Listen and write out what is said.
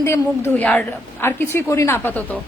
দিয়ে মুখ ধুই, আর আর কিছুই করি না আপাতত।